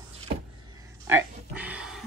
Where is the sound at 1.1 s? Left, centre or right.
Centre.